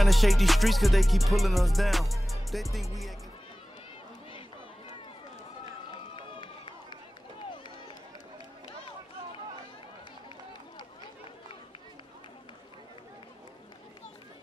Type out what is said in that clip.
To shake these streets cause they keep pulling us down. They think we acting.